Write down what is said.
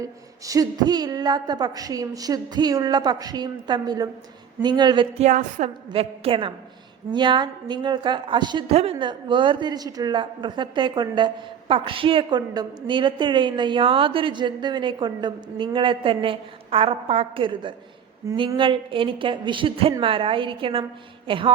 ശുദ്ധിയില്ലാത്ത പക്ഷിയും ശുദ്ധിയുള്ള പക്ഷിയും തമ്മിലും നിങ്ങൾ വ്യത്യാസം വെക്കണം. ഞാൻ നിങ്ങൾക്ക് അശുദ്ധമെന്ന് വേർതിരിച്ചിട്ടുള്ള മൃഗത്തെക്കൊണ്ട് പക്ഷിയെക്കൊണ്ടും നിലത്തിഴയുന്ന യാതൊരു ജന്തുവിനെ കൊണ്ടും നിങ്ങളെ തന്നെ അറപ്പാക്കരുത്. നിങ്ങൾ എനിക്ക് വിശുദ്ധന്മാരായിരിക്കണം.